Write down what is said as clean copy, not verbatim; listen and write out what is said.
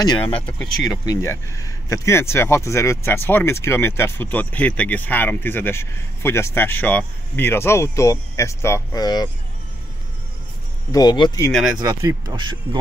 Annyira nem láttak, hogy sírok mindjárt. Tehát 96.530 km futott, 7,3-es fogyasztással bír az autó. Ezt a dolgot innen ezzel a tripos.